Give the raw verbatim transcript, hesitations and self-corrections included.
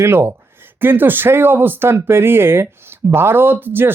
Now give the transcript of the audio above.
কিন্তু সেই অবস্থান পেরিয়ে ভারত যে।